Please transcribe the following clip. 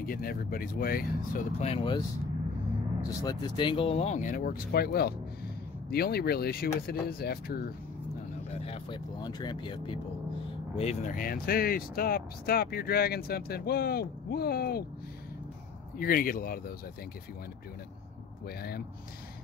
Get in everybody's way, so the plan was just let this dangle along, and it works quite well. The only real issue with it is after, I don't know, about halfway up the launch ramp, you have people waving their hands, hey, stop, stop, you're dragging something, whoa, whoa. You're going to get a lot of those, I think, if you wind up doing it the way I am.